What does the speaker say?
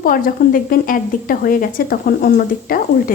পর যখন দেখবেন এক দিকটা হয়ে গেছে তখন অন্য দিকটা উল্টে।